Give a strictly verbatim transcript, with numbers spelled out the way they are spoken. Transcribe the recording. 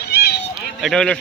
এটা হলো।